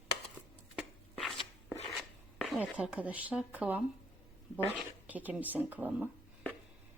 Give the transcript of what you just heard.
Evet arkadaşlar, kıvam bu. Kekimizin kıvamı.